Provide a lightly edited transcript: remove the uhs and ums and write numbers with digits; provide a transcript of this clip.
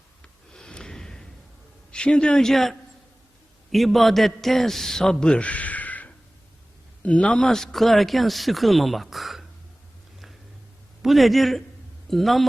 Şimdi önce ibadette sabır. Namaz kılarken sıkılmamak. Bu nedir? Namaz.